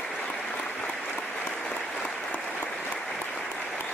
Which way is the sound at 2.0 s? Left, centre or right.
Left.